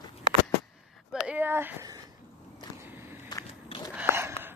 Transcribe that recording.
But yeah.